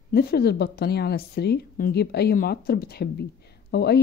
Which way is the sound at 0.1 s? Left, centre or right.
Left.